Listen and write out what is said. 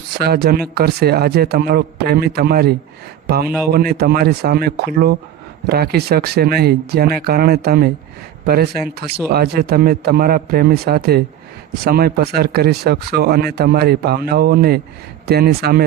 ઉત્સાહજનક કરશે. આજે તમારો પ્રેમી તમારી ભાવનાઓને તમારી સામે ખુલ્લો રાખી શકશે નહીં, જેના કારણે તમે પરેશાન થશો. આજે તમે તમારા પ્રેમી સાથે સમય પસાર કરી શકશો અને તમારી ભાવનાઓને તેની સામે.